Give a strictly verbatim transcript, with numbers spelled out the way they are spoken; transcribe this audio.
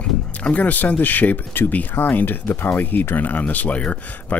I'm going to send this shape to behind the polyhedron on this layer by